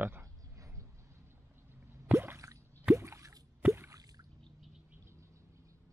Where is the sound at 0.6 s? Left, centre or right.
Right.